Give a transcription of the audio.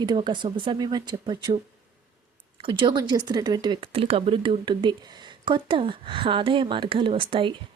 ఇది ఒక శుభ సమయం అని చెప్పొచ్చు. ఉద్యోగం చేస్తున్నటువంటి వ్యక్తులకు అభివృద్ధి ఉంటుంది. కొత్త ఆదాయ మార్గాలు వస్తాయి.